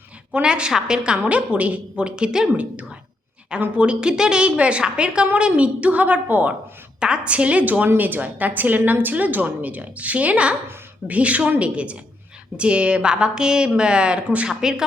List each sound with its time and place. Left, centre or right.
0.4 s a woman's voice: centre
1.3 s a woman's voice: right
2.5 s a woman's voice: right
7.0 s a woman's voice: right